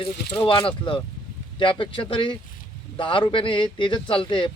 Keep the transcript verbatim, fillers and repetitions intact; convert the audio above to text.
दुसरं वाहन असलं त्यापेक्षा तरी दहा रुपयाने हे तेजच चालते.